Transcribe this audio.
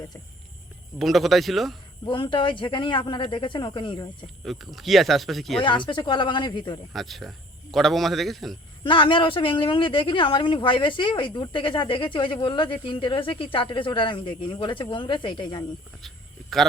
বোমটা কোথায় ছিল? বোমটা ওই যেখানেই আপনারা দেখেছেন ওখানেই রয়েছে। কি আছে আশপাশে? কি আছে? ওই আশপাশে কলা বাগানের ভিতরে। আচ্ছা, কটা বোম আছে দেখেছেন? না, আমি আর ওসব এংলি মেংলি দেখিনি, আমার এমনি ভয় বেশি। ওই দূর থেকে যা দেখেছি, ওই যে বললো যে তিনটে রয়েছে কি চারটে রয়েছে, ওটা আর আমি দেখিনি। বলেছে বোম রয়েছে, এটাই জানি। আচ্ছা, কারা?